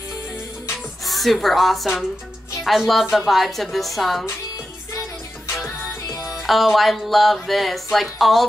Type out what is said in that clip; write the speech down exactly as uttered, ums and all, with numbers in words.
Super awesome. I love the vibes of this song. Oh, I love this. Like all